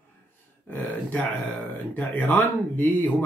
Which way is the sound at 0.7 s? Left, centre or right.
Left.